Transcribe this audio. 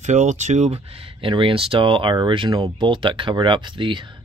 Fill tube and reinstall our original bolt that covered up the